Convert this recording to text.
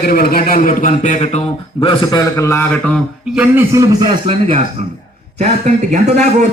వాళ్ళు గడ్డాలు పట్టుకొని పీకటం, గోసు పేలకలు లాగటం, ఇవన్నీ శిల్పి చేష్టలన్నీ చేస్తుండే. చేస్తుంటే ఎంత దాకా.